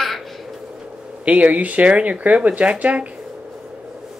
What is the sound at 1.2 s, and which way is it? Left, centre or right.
Speech, right.